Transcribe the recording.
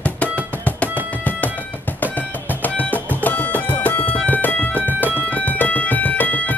(no speech)